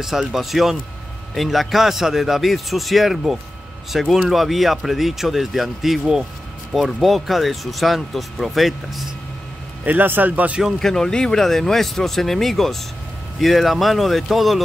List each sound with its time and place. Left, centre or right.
0.0 s speech: centre
9.8 s a man's voice: right
10.8 s speech: centre